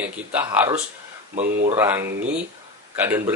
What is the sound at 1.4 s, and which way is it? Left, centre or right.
Speech, right.